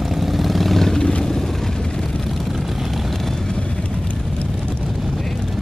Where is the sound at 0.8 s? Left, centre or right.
Centre.